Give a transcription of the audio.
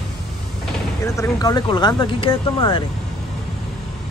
Mira, traigo un cable colgando aquí, ¿qué es esta madre?